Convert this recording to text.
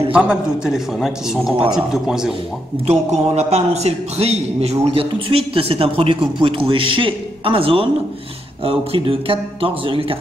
Pas mal de téléphones, hein, qui sont compatibles 2.0. Hein. Donc on n'a pas annoncé le prix, mais je vais vous le dire tout de suite. C'est un produit que vous pouvez trouver chez Amazon au prix de 14,99.